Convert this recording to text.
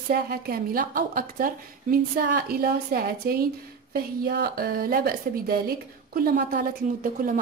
ساعة كاملة أو أكثر، من ساعة إلى ساعتين، فهي لا بأس بذلك. كلما طالت المدة كلما.